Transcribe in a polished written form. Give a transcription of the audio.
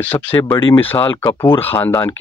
सबसे बड़ी मिसाल कपूर ख़ानदान की।